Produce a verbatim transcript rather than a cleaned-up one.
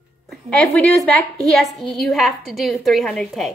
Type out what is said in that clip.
If we do his back, he has. You have to do three hundred K.